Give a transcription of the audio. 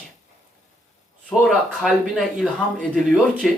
Sonra kalbine ilham ediliyor ki.